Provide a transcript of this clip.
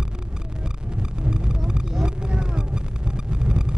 Quiero un poquito.